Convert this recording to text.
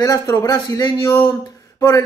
Del astro brasileño por el